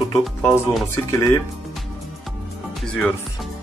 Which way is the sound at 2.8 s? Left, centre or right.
Centre.